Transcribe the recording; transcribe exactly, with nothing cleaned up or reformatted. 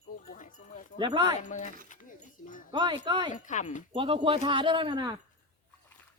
กูบ่ให้ซุมือ เรียบร้อย ก้อยก้อย มันขำ ครัวก็ครัวทาด้วยแล้วนะนะ